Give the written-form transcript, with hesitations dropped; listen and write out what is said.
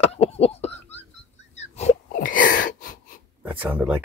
That sounded like